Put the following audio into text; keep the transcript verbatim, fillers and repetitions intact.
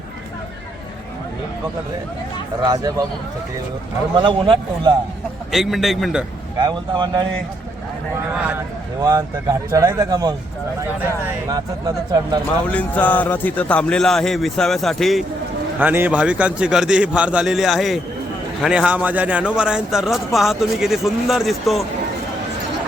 नीट पकड रे राजा बाबू छत्री. अरे मला उन्हात ठेवला. एक मिनिट, एक मिनिट. काय बोलता मंडळी? निवांत. घाट चढायचा का मग? नाचत नाचत चढणार. माऊलींचा रथ इथं थांबलेला आहे विसाव्यासाठी आणि भाविकांची गर्दीही फार झालेली आहे. आणि हा माझ्या ज्ञानोबारायांचा रथ पहा तुम्ही, किती सुंदर दिसतो.